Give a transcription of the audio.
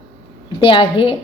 ते आहे.